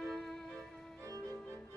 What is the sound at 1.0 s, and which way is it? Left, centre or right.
Music, right.